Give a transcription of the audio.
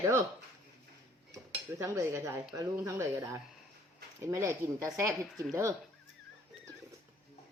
เด้อ อยู่ทั้งเลยก็ได้ ป้าลุงทั้งเลยก็ได้ เห็นแม่แหล่กินแต่แซ่บ เฮ็ดกินเด้อ